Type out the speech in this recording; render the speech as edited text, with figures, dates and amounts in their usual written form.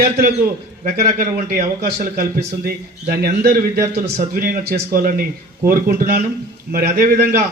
విద్యార్థులకు రకరకాలటువంటి అవకాశాలు కల్పిస్తుంది. దాన్ని అందరూ విద్యార్థులు సద్వినియోగం చేసుకోవాలని కోరుకుంటున్నాను. మరి అదేవిధంగా.